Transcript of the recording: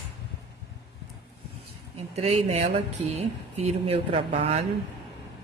Entrei nela aqui, viro meu trabalho.